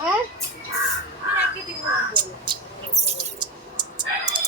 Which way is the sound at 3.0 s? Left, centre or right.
Right.